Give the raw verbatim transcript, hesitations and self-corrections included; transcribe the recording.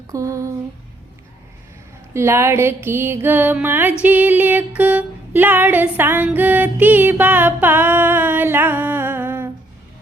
लाडकी ग माझी लेक, लाड सांगती बापाला.